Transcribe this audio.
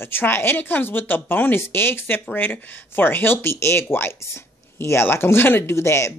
a try. And it comes with a bonus egg separator for healthy egg whites. Yeah, like I'm going to do that.